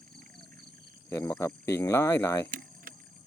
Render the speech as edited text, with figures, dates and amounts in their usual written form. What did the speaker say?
เห็นบ่ครับ ปิงหลายหลาย